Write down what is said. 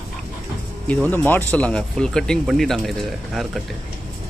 இது வந்து மார்ஷலாங்க, full cutting பண்ணிட்டாங்க. இது ஹேர் கட்டு.